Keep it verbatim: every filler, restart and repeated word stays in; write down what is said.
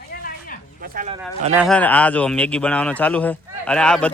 અને છે ને આ જો મેગી બનાવવાનું ચાલુ છે અને આ.